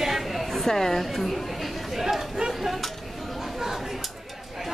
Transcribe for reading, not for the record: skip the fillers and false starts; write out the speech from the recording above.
Certo.